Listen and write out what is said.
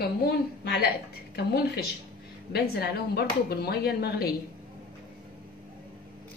كمون، معلقه كمون خشن، بنزل عليهم برضو بالمية المغليه.